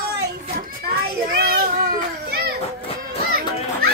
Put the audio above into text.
Tayo.